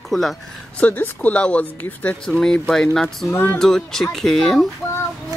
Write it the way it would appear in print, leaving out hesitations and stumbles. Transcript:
Cooler. So this cooler was gifted to me by Natunudo Chicken.